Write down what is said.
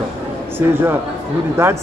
Seja em unidades.